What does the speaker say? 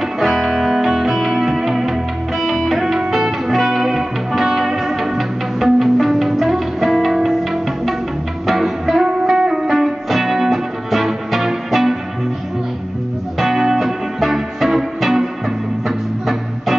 (no speech)